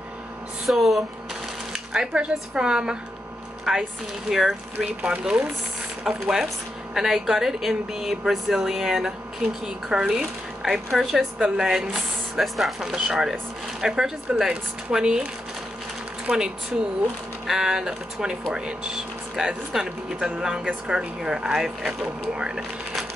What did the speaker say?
So I purchased from ISeeHair 3 bundles of wefts, and I got it in the Brazilian kinky curly. I purchased the lengths, let's start from the shortest. I purchased the lengths 20, 22, and 24 inch. Guys, this is gonna be the longest curly hair I've ever worn.